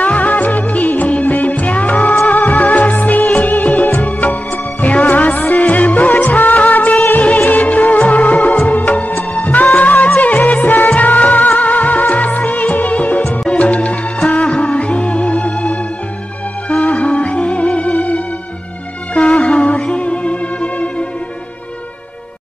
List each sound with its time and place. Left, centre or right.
0.0 s music of bollywood: left
2.2 s music: left